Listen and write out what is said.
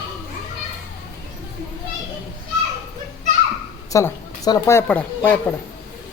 चला चला, पाया पडा, पाया पडा.